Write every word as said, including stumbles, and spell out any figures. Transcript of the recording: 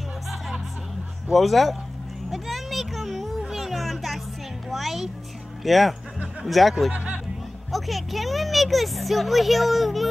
What was that? We're gonna make a movie on that thing, right? Yeah, exactly. Okay, can we make a superhero movie?